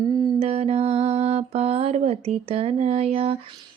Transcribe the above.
Nandana Parvati Tanaya.